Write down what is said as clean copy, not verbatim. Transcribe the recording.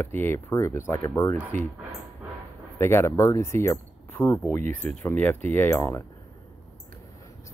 FDA approved. It's like emergency. They got emergency approval usage from the FDA on it.